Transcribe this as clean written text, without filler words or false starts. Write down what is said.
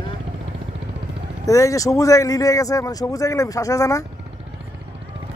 এই যে সবুজ হয়ে নীল হয়ে গেছে, মানে সবুজ হয়ে গেলে শ্বাস হয়ে যায় না।